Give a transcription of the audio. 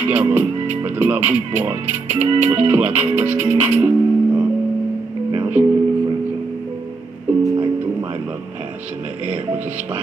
Together, but the love we bought was pleather. Let's get it. Now she's in the friend zone. I threw my love pass in the air. It was a spider.